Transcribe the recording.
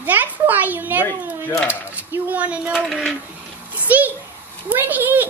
That's why you never want to know when. See, when he.